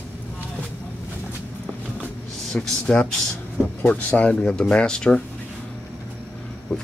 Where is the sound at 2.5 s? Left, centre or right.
Centre.